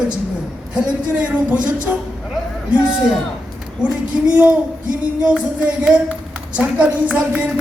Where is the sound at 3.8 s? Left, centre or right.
Centre.